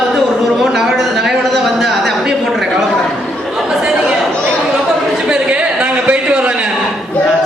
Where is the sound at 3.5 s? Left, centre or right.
Centre.